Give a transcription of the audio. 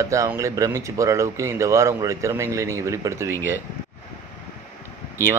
அவங்களே பிரமிச்சு போகிற அளவுக்கு இந்த வாரம் உங்களுடைய திறமைகளை நீங்கள் வெளிப்படுத்துவீங்க. இவன்.